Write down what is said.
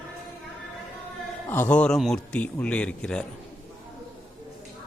அகோரமூர்த்தி உள்ளே இருக்கிறார்.